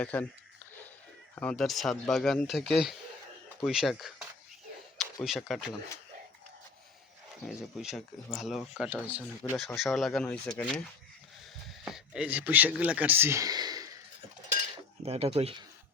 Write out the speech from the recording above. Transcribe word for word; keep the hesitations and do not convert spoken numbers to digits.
দেখেন আমাদের ছাদ বাগান থেকে পুঁইশাক পুঁইশাক কাটলাম। এই যে পুঁইশাক ভালো কাটা হয়েছে, অনেকগুলো শশাও লাগানো হয়েছে এখানে। এই যে পুঁইশাকগুলো কাটছি, দাটা কই?